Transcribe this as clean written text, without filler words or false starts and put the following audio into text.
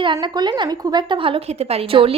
রান্না করলে না আমি খুব একটা ভালো খেতে পারি না।